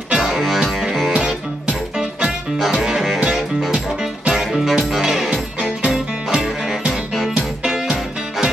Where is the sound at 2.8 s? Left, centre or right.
Centre.